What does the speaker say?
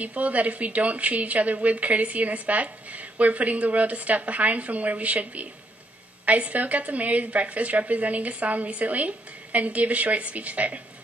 People that if we don't treat each other with courtesy and respect, we're putting the world a step behind from where we should be. I spoke at the mayor's breakfast representing Assam recently and gave a short speech there.